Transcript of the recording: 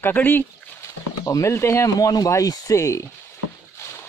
ककड़ी और मिलते हैं मोनू भाई से।